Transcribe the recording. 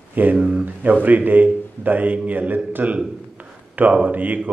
In every day dying a little to our ego.